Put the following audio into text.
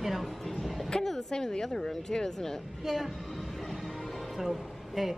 You know. Kind of the same in the other room too, isn't it? Yeah. So, hey.